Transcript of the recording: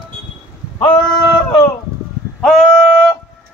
हो हो.